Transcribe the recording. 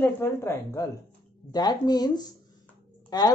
Triangle. That means.